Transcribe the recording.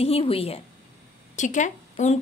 ही हुई है, ठीक है।